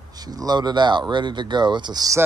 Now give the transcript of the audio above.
She's loaded out, ready to go. It's a